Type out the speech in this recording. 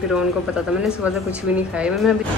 फिर उनको पता था मैंने सुबह से कुछ भी नहीं खाया। मैं अभी।